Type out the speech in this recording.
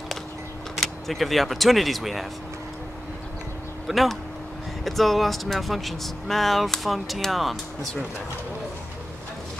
Think of the opportunities we have. But no, it's all lost to malfunctions. Malfunction. This room now.